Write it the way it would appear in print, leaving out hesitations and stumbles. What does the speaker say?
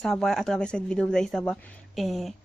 Savoir à travers cette vidéo, vous allez savoir. Et.